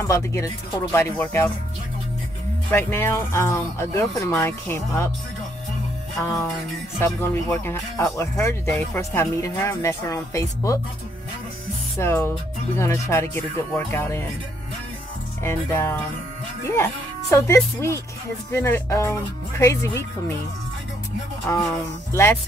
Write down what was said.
I'm about to get a total body workout. Right now, a girlfriend of mine came up. So I'm going to be working out with her today. First time meeting her. I met her on Facebook. So we're going to try to get a good workout in. And yeah, so this week has been a crazy week for me. Last